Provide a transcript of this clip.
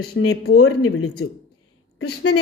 കൃഷ്ണനെ പോരിന് വിളിച്ചു. കൃഷ്ണനെ.